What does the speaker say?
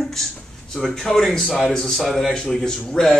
So the coding side is the side that actually gets read.